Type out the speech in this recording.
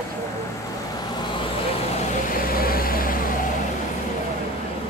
(no speech)